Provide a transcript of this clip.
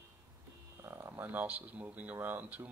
My mouse is moving around too